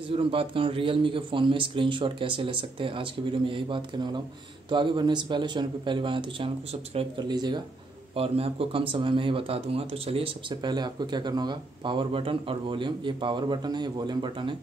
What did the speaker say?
इस वीडियो में बात करना Realme के फ़ोन में स्क्रीनशॉट कैसे ले सकते हैं, आज के वीडियो में यही बात करने वाला हूँ। तो आगे बढ़ने से पहले चैनल पर पहली बार आए तो चैनल को सब्सक्राइब कर लीजिएगा और मैं आपको कम समय में ही बता दूंगा। तो चलिए सबसे पहले आपको क्या करना होगा, पावर बटन और वॉल्यूम, ये पावर बटन है, ये वॉल्यूम बटन है।